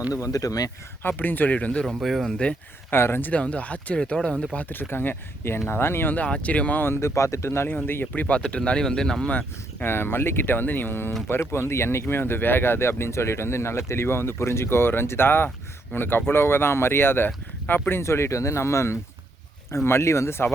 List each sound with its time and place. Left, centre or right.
0.1 s speech: left
1.0 s speech: left
2.0 s speech: centre
2.9 s speech: left; by 4.4 s centre
4.5 s speech: left
6.1 s speech: centre
6.8 s speech: left
7.9 s speech: left; by 9.2 s centre
9.8 s speech: left